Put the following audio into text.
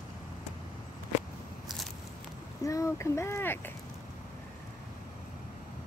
No, come back.